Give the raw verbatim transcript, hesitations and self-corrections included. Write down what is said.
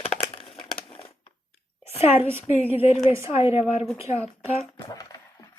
Servis bilgileri vesaire var bu kağıtta.